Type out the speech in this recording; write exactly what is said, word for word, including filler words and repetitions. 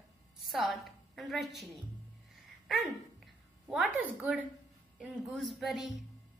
salt and red chili. And what is good in gooseberry?